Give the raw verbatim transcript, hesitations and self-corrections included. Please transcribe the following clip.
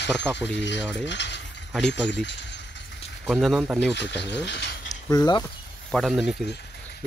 சொரக்கா கொடியோடைய அடிப்பகுதி கொஞ்சம் தான் தண்ணி விட்ருக்காங்க, ஃபுல்லாக படர்ந்து நிற்கிது.